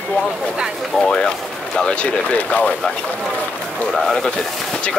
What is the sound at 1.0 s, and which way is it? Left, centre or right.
Speech, centre.